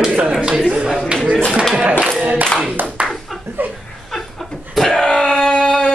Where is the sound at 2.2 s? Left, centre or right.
Right.